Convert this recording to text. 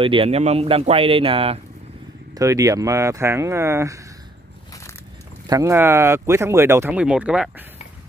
Thời điểm em đang quay đây là thời điểm cuối tháng 10 đầu tháng 11 các bạn.